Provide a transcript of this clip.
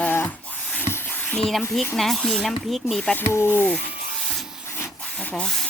มีน้ำพริกนะ มีน้ำพริก มีปลาทู นะคะ